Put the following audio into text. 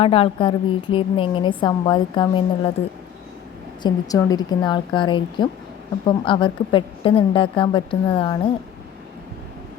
ആൾക്കാർ വീട്ടിലിരുന്ന് എങ്ങനെ സമ്പാദിക്കാം എന്നുള്ളത് ചിന്തിച്ചുകൊണ്ടിരിക്കുന്ന ആൾക്കാരായിരിക്കും. അപ്പം അവർക്ക് പെട്ടെന്ന് ഉണ്ടാക്കാൻ പറ്റുന്നതാണ്.